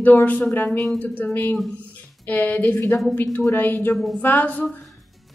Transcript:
Dor, sangramento também devido à ruptura aí de algum vaso.